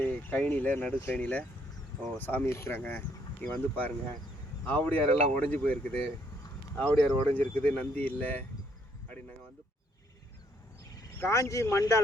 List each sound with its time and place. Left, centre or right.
0.0 s speech: left
11.2 s speech: left